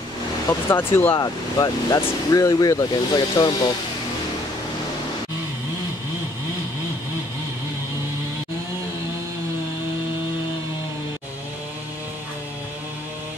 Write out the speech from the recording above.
Hope it's not too loud, but that's really weird looking. It's like a totem pole.